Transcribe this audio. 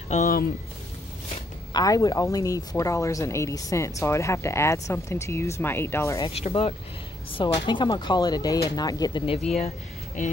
I would only need $4.80, so I would have to add something to use my $8 extra buck. So I think I'm gonna call it a day and not get the Nivea.